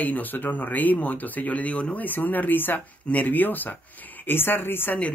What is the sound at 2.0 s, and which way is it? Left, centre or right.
Speech, left.